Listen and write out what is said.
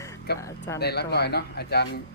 กับ อาจารย์ ได้หลักร้อยเนาะอาจารย์